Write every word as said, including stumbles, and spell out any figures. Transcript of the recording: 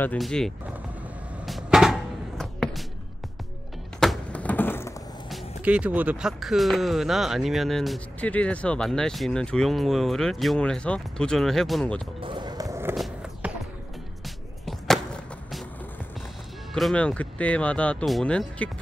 라든지 스케이트보드 park나 아니면은 street에서 만날 수 있는 조형물을 이용을 해서 도전을 해보는 거죠. 그러면 그때마다 또 오는 kick.